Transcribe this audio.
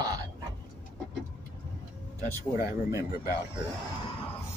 That's what I remember about her.